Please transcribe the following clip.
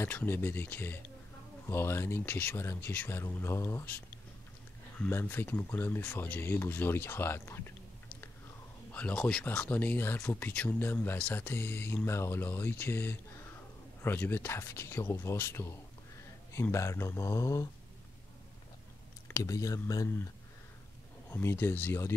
نتونه بده که واقعا این کشورم کشور اونهاست، من فکر می‌کنم این فاجعه بزرگ خواهد بود. حالا خوشبختانه این حرف رو پیچوندم وسط این مقاله هایی که راجب تفکیک قواست و این برنامه ها که بگم من امید زیادی.